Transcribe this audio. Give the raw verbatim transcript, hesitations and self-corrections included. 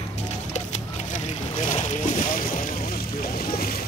I haven't even bit all the way in the house. I didn't want to do that.